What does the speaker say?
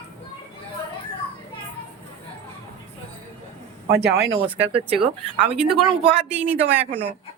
আমার জামাই নমস্কার করছে গো। আমি কিন্তু কোনো উপহার দিইনি তোমায় এখনো।